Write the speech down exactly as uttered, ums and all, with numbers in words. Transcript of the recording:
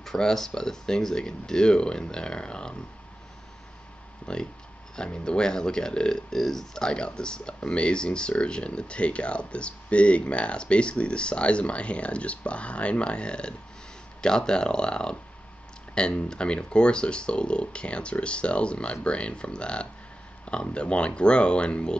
Impressed by the things they can do in there. Um, like, I mean, the way I look at it is I got this amazing surgeon to take out this big mass, basically the size of my hand, just behind my head. Got that all out. And I mean, of course, there's still little cancerous cells in my brain from that, um, that wanna grow and will